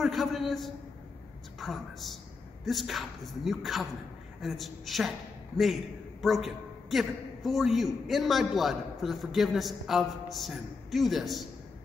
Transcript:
What a covenant is? It's a promise. This cup is the new covenant, and it's shed, made, broken, given for you in my blood for the forgiveness of sin. Do this.